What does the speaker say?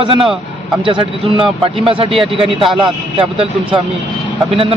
जण आमच्यासाठी तिथून पाठिंब्यासाठी या ठिकाणी इथं आलात, त्याबद्दल तुमचं आम्ही अभिनंदन.